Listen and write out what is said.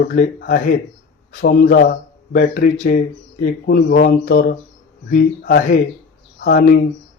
जोडले आहेत. समजा बॅटरीचे एकूण विभवांतर व्ही आहे आणि.